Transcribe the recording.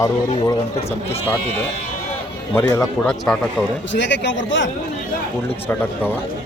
6:30 7 ಗಂಟೆಗೆ ಸಂತೆ ಸ್ಟಾರ್ಟ್ ಇದೆ. ಮರಿ ಎಲ್ಲ ಕೂಡಕ್ಕೆ ಸ್ಟಾರ್ಟ್ ಆಗ್ತಾವ್ರಿ, ಕೂಡ್ಲಿಕ್ಕೆ ಸ್ಟಾರ್ಟ್ ಆಗ್ತಾವ.